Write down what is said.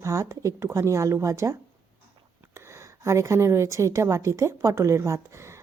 ভাত, একটুখানি আলু ভাজা, আর এখানে রয়েছে এটা বাটিতে পটলের ভাত।